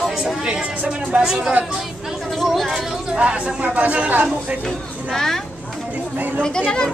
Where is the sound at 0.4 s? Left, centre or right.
Centre.